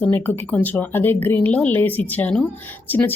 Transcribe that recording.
నెక్కి కొంచెం అదే గ్రీన్లో లేస్ ఇచ్చాను. చిన్న.